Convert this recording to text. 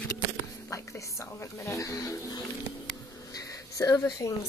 Like this song at the minute. So other things.